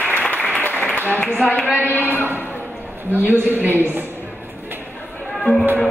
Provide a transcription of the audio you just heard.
Dancers, are you ready? Music, please.